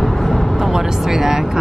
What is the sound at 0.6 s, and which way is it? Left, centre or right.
Speech, centre.